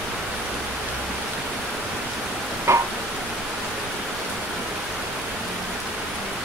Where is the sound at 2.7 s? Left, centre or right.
Right.